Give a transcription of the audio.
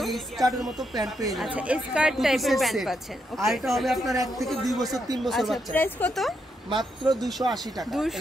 স্কার্টের মতো প্যান্ট পেয়ে যাবেন। আচ্ছা, স্কার্ট টাইপের প্যান্ট পাচ্ছেন। আর এটা হবে আপনার 1 থেকে 2 বছর 3 বছর বাচ্চা। প্রাইস কত? মাত্র 280 টাকা।